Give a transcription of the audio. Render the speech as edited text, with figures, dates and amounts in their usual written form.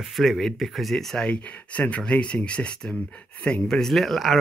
Fluid because it's a central heating system thing, but there's a little arrow.